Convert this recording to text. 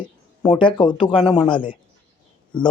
मोठ्या कौतुकानं म्हणाले.